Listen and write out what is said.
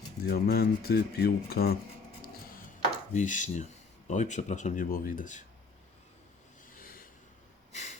Diamenty, piłka, wiśnie. Oj, przepraszam, nie było widać.